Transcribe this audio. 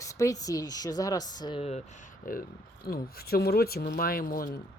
Спеції, що зараз ну, в цьому році ми маємо.